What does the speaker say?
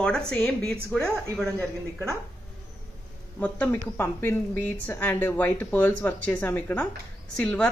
Border same beads కూడా ఇవ్వడం జరిగింది. ఇక్కడ మొత్తం మీకు pumpkin beads and white pearls work చేసాము ఇక్కడ. సిల్వర్.